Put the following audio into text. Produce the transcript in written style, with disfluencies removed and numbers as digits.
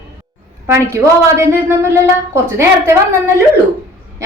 പണിക്ക് പോവാതെ ഇരുന്നൊന്നുമില്ലല്ലോ, കുറച്ച് നേരത്തെ വന്നെന്നല്ലേ ഉള്ളൂ.